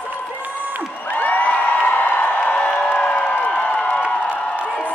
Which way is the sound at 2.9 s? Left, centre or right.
Left.